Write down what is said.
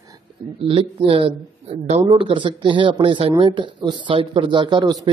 Download कर सकते हैं अपने असाइनमेंट उस साइट पर जाकर। उस पर।